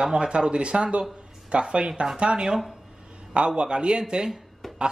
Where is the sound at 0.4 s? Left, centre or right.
Right.